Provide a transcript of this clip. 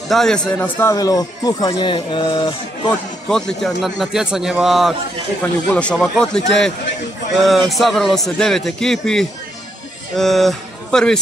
Dalje se je nastavilo kuhanje kotlića, natjecanje v kuhanju gulaša v kotliće. Sabralo se 9 ekipi. Prvi.